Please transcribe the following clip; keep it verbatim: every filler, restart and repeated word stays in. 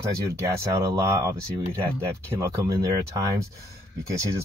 Sometimes he would gas out a lot. Obviously, we'd have to have Kinlaw come in there at times because he just